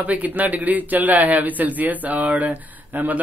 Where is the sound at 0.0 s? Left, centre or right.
Right.